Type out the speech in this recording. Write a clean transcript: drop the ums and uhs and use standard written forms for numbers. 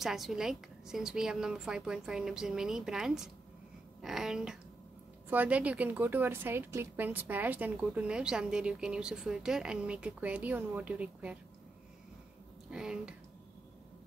As you like, since we have number 5.5 nibs in many brands. And for that you can go to our site, click pen spares, then go to nibs, and there you can use a filter and make a query on what you require. And